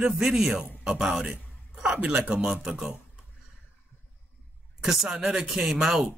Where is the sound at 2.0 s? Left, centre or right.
Right.